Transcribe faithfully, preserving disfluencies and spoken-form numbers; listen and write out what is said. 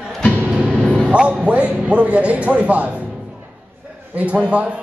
Oh, wait, what do we get? eight twenty-five. eight twenty-five?